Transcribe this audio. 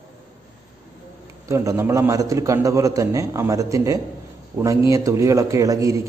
ഇതുണ്ടോ, നമ്മൾ ആ മരത്തിൽ കണ്ട പോലെ തന്നെ ആ മരത്തിന്റെ ഉണങ്ങിയ തൊലികളൊക്കെ ഇളകിയിരിക്കും.